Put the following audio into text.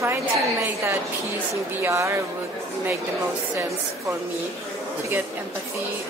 Trying to make that piece in VR would make the most sense for me to get empathy.